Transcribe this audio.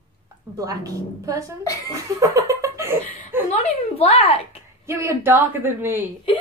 Black person? I'm not even black. Yeah, but you're darker than me.